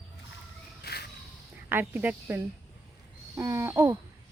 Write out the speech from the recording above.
আর কি দেখবেন? ও।